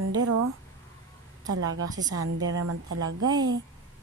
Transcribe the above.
Oh. Talaga si Sander naman talaga eh.